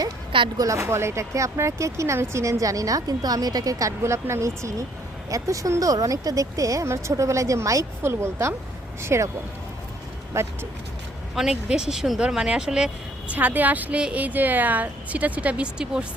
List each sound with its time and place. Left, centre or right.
0.5 s speech: right
10.3 s speech: right
11.3 s speech: centre